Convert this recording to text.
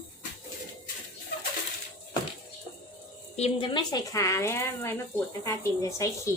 ติมจะไม่ใส่ขาและใบมะกรูดนะคะ ติมจะใช้ขิง